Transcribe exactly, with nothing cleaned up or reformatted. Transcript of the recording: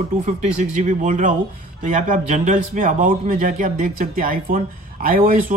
To fifty six G B बोल रहा हूँ, तो यहाँ पे आप जनरल्स में अबाउट में जाके आप देख सकते हैं आईफोन आईओएस।